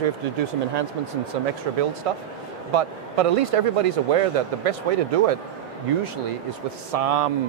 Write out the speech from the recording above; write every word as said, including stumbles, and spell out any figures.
We have to do some enhancements and some extra build stuff. But, but at least everybody's aware that the best way to do it usually is with some.